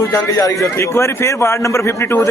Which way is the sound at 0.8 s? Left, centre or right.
Left.